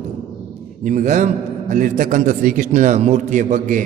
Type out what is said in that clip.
ನಿಮ್ಗೆ ಅಲ್ಲಿರ್ತಕ್ಕಂಥ ಶ್ರೀಕೃಷ್ಣನ ಮೂರ್ತಿಯ ಬಗ್ಗೆ.